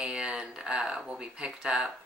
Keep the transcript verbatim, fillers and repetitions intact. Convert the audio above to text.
And uh, will be picked up.